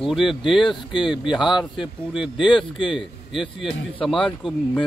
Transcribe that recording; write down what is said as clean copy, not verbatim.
पूरे देश के, बिहार से पूरे देश के SC ST समाज को।